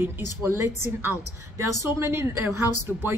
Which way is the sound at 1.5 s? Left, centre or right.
Right.